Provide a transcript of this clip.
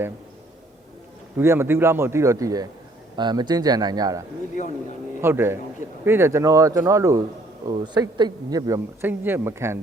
လူတွေကမသိဘူးလားမဟုတ်သိတော့သိတယ်အဲမကျင့်ကြံနိုင်ကြတာ မိလျော့နေတာလေ ဟုတ်တယ်ပြီးတော့ကျွန်တော်လို့ဟိုစိတ်တိတ်ညစ်ပြီးတော့စိတ်ညစ်မခံ။